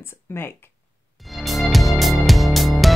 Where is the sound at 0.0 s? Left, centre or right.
Left.